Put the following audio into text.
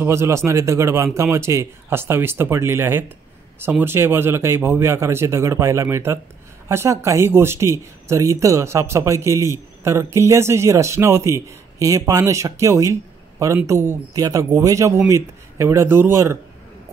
आजूबाजूला असणारे दगड बांधकामाचे अस्ताव्यस्त पडलेले आहेत. समोरच्या बाजूला काही भव्य आकाराचे दगड पाहायला मिळतात. अशा काही गोष्टी जर इथं साफसफाई केली तर किल्ल्याची जी रचना होती हे पाहणं शक्य होईल. परंतु ती आता गोव्याच्या भूमीत एवढ्या दूरवर.